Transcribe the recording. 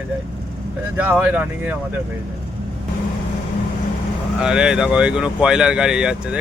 যায়, যা হয় রানিংয়ে আমাদের হয়ে যায়। আরে দেখো, এগুলো কয়লার গাড়ি যাচ্ছে।